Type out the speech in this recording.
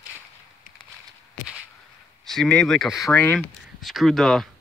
So you made like a frame, screwed the